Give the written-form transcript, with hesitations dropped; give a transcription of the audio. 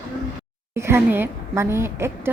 এখানে মানে একটা।